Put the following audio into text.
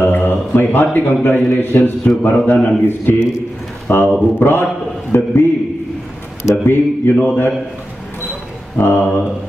My hearty congratulations to Bharathan and his team who brought the beam. The beam, you know that.